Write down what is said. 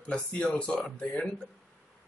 Plus C also at the end.